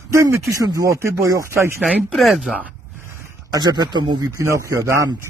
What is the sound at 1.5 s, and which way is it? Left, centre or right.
Speech, right.